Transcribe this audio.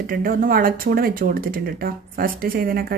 ഒന്ന് വളച്ചൂടെ വെച്ച് കൊടുത്തിട്ടുണ്ട് കേട്ടോ. ഫസ്റ്റ് ചെയ്തതിനേക്കാൾ.